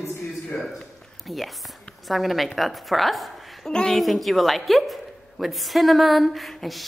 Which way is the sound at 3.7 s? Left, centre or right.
Centre.